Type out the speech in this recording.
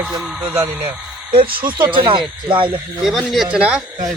তো জানি না। এ সুস্থ হচ্ছে না। কে বানিয়ে নিয়েছে না?